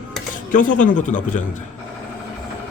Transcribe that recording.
껴서 가는 것도 나쁘지 않은데.